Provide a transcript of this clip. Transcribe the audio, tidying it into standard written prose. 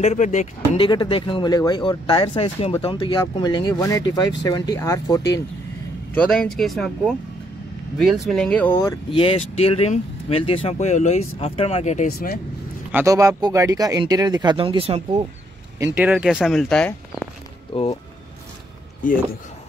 पे इंडिकेटर देखने को मिलेगा भाई। और टायर साइज़ की मैं बताऊँ तो ये आपको मिलेंगे 185/70 R14, 14 inch के इसमें आपको व्हील्स मिलेंगे और ये स्टील रिम मिलती है इसमें आपको, alloys after market है इसमें। हाँ, तो अब आपको गाड़ी का इंटीरियर दिखाता हूँ कि इसमें आपको इंटीरियर कैसा मिलता है। तो ये देखो।